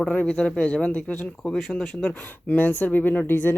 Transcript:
ভিতরে পেয়ে যাবেন। দেখতে পাচ্ছেন খুবই সুন্দর সুন্দর মেন্সের বিভিন্ন ডিজাইন।